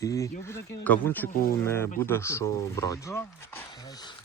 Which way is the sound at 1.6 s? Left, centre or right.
Centre.